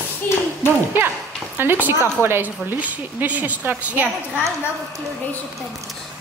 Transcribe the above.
Nou. Ja, en Luxie kan voorlezen voor Lucie straks. Jij moet raden welke kleur deze pen is.